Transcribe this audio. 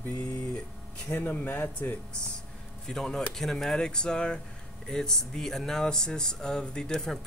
Be kinematics. If you don't know what kinematics are, it's the analysis of the different